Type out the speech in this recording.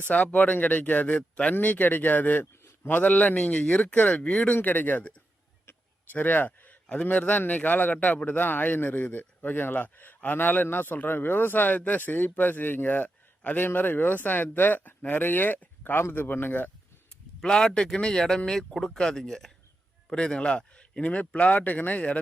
சாப்பாடும் கிடைக்காது, தண்ணி கிடைக்காது, முதல்ல நீங்கள் இருக்கிற வீடும் கிடைக்காது. சரியா? அதுமாரி தான் இன்றைக்கி காலகட்டம் அப்படி தான் ஆயின்னு இருக்குது. ஓகேங்களா? அதனால் என்ன சொல்கிறேன், விவசாயத்தை செழிப்பாக செய்யுங்க. அதேமாதிரி விவசாயத்தை நிறைய காமத்து பண்ணுங்க. பிளாட்டுக்குன்னு இடமே கொடுக்காதீங்க. புரியுதுங்களா? இனிமேல் பிளாட்டுக்குன்னு இடம்.